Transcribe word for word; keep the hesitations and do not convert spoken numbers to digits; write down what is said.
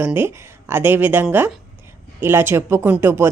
ఉంది. అదేవిధంగా ఇలా చెప్పుకుంటూ పోతే.